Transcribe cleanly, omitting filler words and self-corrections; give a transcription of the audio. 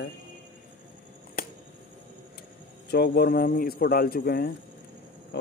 चौक bore में हम इसको डाल चुके हैं।